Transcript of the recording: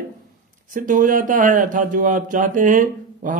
सिद्ध हो जाता है, अर्थात जो आप चाहते हैं वह।